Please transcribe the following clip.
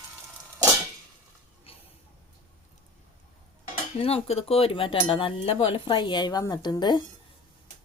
ഇനി നമുക്കിത് കോരി മാറ്റണ്ട. നല്ല പോലെ ഫ്രൈ ആയി വന്നിട്ടുണ്ട്.